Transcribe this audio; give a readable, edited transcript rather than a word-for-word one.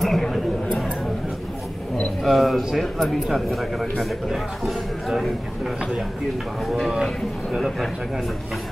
Saya telah bincang dengan rakan-rakan daripada Exco dan kita rasa yakin bahawa dalam perancangan yang telah.